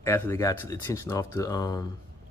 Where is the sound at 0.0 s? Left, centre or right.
Centre.